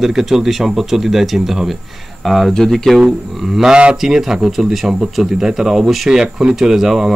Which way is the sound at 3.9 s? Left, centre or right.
Centre.